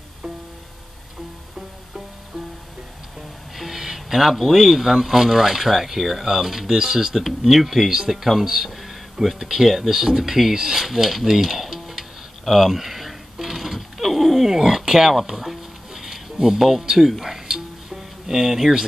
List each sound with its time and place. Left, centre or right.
3.5 s speech: centre
7.2 s speech: centre
8.6 s a sound: centre
9.7 s speech: centre
10.9 s speech: centre
11.4 s music: centre